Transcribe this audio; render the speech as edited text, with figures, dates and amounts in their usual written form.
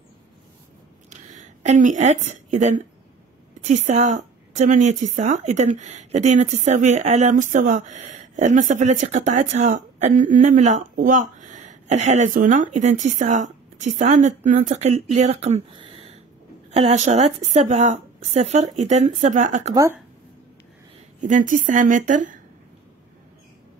المئات، إذا 9 8 9. إذا لدينا تساوي على مستوى المسافة التي قطعتها النملة والحلزونة. إذا 9 9. ننتقل لرقم العشرات، 7 0. إذا 7 أكبر، إذا 9 متر.